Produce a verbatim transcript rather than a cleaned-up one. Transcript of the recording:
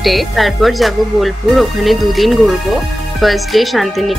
Day. তারপর যাব বোলপুর, ওখানে দুদিন ঘুরবো। First day Santiniketan.